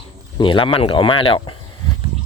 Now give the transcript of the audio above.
นี่ลำมันก็เอามาแล้ว